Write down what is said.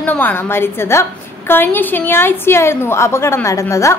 മരിച്ചത്. കഴിഞ്ഞ ശനിയാഴ്ചയായിരുന്നു അപകടം നടന്നത്.